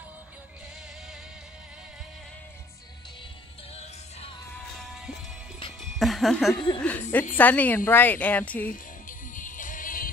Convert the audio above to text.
It's sunny and bright, Auntie.